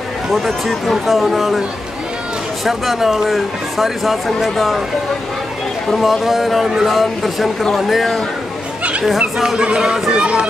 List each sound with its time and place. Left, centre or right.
0.3 s speech: centre
2.6 s speech: centre
5.9 s speech: centre
9.6 s speech: centre